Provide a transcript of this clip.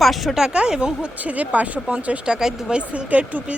500 টাকা এবং হচ্ছে যে 550 টাকায় দুবাই সিল্কের টু পিস।